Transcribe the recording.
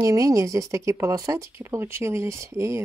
Не менее, здесь такие полосатики получились. И